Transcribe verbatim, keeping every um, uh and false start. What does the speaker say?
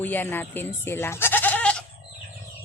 Natin sila.